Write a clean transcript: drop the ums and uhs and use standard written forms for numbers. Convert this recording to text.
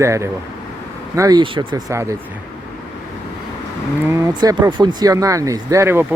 Дерево. Навіщо це садиться? Ну, це про функціональність. Дерево.